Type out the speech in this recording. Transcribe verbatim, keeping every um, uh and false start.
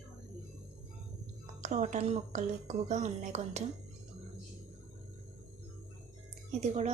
Croton మొక్కలు ఎక్కువగా ఉన్నాయి కొంచెం. ఇది కూడా.